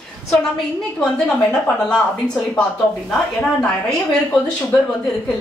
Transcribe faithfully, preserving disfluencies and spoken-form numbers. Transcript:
So நம்ம இன்னைக்கு வந்து நம்ம என்ன பண்ணலாம் அப்படின்னு சொல்லி பார்த்தோம் அப்படின்னா, ஏன்னா நிறைய பேருக்கு வந்து சுகர் வந்து இருக்கு.